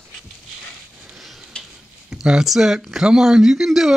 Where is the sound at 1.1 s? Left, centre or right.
Centre.